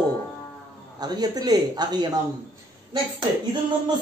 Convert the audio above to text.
അറിയത്തില്ലേ? അറിയണം. നെക്സ്റ്റ്, ഇതിൽ നിന്ന്.